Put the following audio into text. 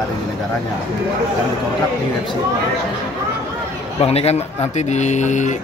Ada di negaranya dan dikontrak di UFC. Bang, ini kan nanti di